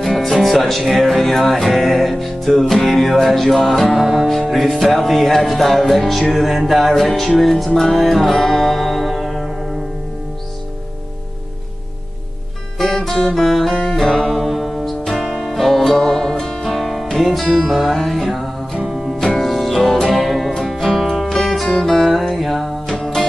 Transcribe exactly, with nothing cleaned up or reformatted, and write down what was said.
To touch hair in your head, to leave you as you are. And if you felt he had to direct you, then direct you into my arms. Into my arms, oh Lord, into my arms, oh Lord, into my arms.